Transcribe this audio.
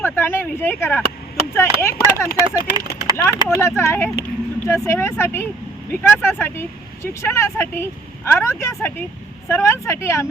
मताने विजयी करा. तुमचं एक मत आमच्यासाठी लाख मोलाचं आहे. तुमच्या सेवेसाठी, विकासासाठी, शिक्षणासाठी, आरोग्यासाठी, सर्वांसाठी आम्ही.